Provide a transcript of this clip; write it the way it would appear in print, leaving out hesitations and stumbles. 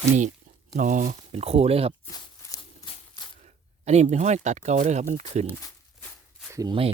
อันนี้หนอเป็นคู่เลยครับ อันนี้เป็นห้อยตัดเก่าเลยครับ มันขึ้นไม่